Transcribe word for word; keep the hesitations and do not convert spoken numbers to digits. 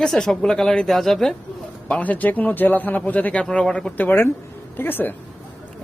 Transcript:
আছে, সবগুলো কালারই দেওয়া যাবে। বাংলাদেশের যে কোনো জেলা, থানা পর্যায় থেকে আপনারা অর্ডার করতে পারেন, ঠিক আছে।